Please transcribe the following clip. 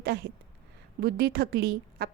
आहेत. बुद्धी थकली.